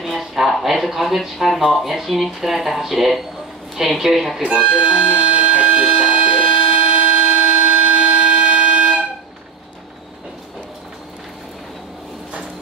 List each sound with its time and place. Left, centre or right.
0.0 s a sound: centre
0.5 s speech: centre
4.4 s music: right